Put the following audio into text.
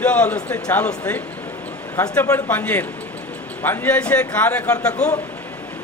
ఉద్యోగాలు వస్తాయి, చాలా వస్తాయి. కష్టపడి పనిచేయండి. పనిచేసే కార్యకర్తకు.